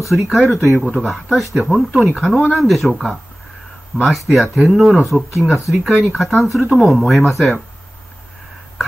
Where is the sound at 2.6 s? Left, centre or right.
Centre.